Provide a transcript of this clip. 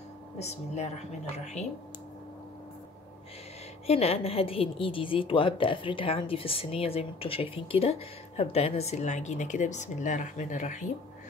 بسم الله الرحمن الرحيم. هنا أنا هدهن ايدي زيت وهبدأ افردها عندي في الصينية زي ما أنتم شايفين كده. هبدأ انزل العجينة كده. بسم الله الرحمن الرحيم.